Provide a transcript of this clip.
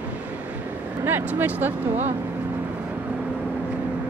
Not too much left to walk.